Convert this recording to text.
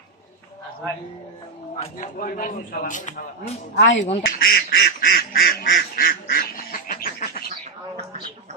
I ঘন্টা।